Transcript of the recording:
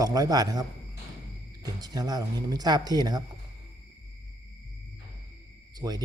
200 บาทนะครับ เหรียญชินราชตรงนี้ไม่ทราบที่นะครับ สวยดี